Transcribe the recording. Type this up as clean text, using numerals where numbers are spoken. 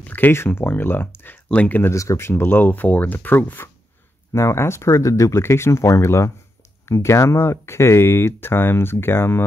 Duplication formula. Link in the description below for the proof. Now, as per the duplication formula, gamma k times gamma